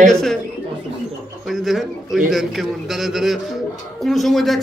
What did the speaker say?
ঠিক আছে, ওই যে দেখেন, ওই দেখেন কেমন দাঁড়ায় দাঁড়ায়। কোনো সময় দেখ।